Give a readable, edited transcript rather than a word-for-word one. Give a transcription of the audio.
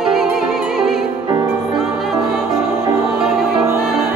За лелечу долю й.